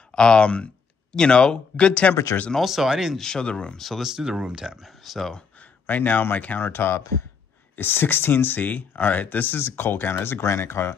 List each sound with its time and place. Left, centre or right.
0.1 s speech: centre
2.5 s speech: centre
3.2 s speech: centre
3.8 s speech: centre
4.1 s speech: centre
5.6 s speech: left
10.4 s speech: left